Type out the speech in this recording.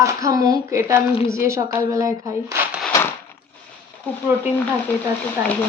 আখা মুগ, এটা আমি ভিজিয়ে সকালবেলায় খাই, খুব প্রোটিন থাকে এটাতে, তাই জন্য।